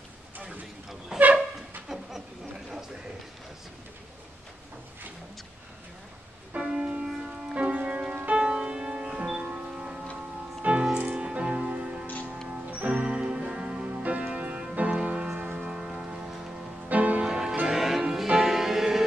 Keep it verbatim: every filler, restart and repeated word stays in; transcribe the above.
For being published.